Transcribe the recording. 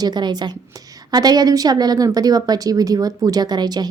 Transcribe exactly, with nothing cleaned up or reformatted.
करायचं आहे. आता या दिवशी आपल्याला गणपती बाप्पाची विधिवत पूजा करायची आहे.